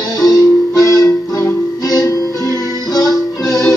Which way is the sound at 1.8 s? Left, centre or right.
Left.